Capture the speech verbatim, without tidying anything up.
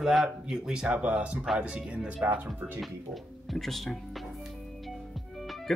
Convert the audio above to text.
That you at least have uh, some privacy in this bathroom for two people. Interesting.